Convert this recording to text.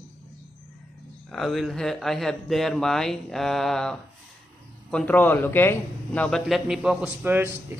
I have there my control, okay? Now, but let me focus first.